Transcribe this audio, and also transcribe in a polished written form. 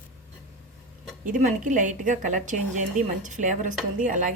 ఇది మనకి లైట్గా కలర్ చేంజ్ అయింది, మంచి ఫ్లేవర్ వస్తుంది. అలాగే.